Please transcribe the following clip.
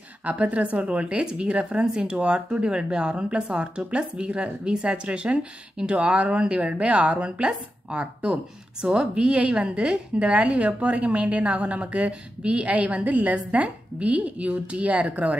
Upper threshold voltage V reference into R2 divided by R1 plus R2 plus V saturation into R1 divided by R1 plus R2. So VI வந்து இந்த value எப்போ வரைக்கும் maintain ஆகும் நமக்கு? VI வந்து less than VUT இருக்கிற வரைக்கும்.